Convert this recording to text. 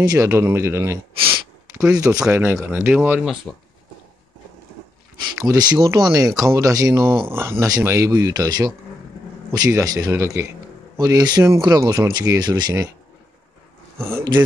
集はどうでもいいけどね。クレジット使えないからね、電話ありますわ。ほいで仕事はね、顔出しのなしの AV 言うたでしょ。お尻出してそれだけ。ほいで SM クラブもそのうち経営するしね。全